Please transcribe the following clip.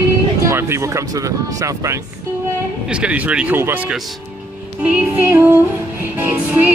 Why people come to the South Bank. You just get these really cool buskers. Me feel it's.